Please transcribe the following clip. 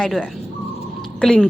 ด้วย กลิ่น